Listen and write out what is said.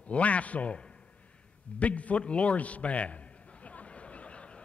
Lasso, Bigfoot Lorsban.